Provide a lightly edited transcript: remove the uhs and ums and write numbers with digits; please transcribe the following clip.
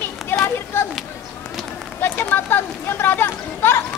Dilahirkan kecamatan yang berada di utara.